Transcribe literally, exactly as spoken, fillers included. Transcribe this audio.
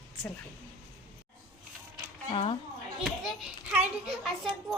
चला. हां. इथे हँड असं.